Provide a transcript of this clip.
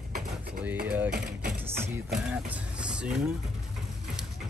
Hopefully, can get to see that soon.